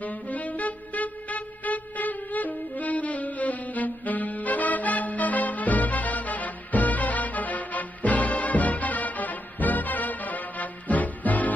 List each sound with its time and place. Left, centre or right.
0.0 s music: left